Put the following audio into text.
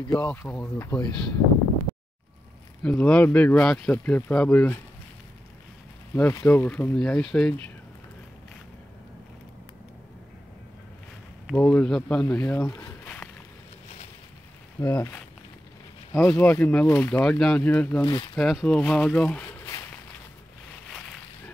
Golf all over the place. There's a lot of big rocks up here, probably left over from the Ice Age. Boulders up on the hill. I was walking my little dog down here on this path a little while ago.